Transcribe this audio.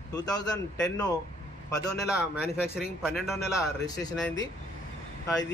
2010 10వ నెల మ్యానుఫ్యాక్చరింగ్, 12వ నెల రిజిస్ట్రేషన్ అయింది. ఇది.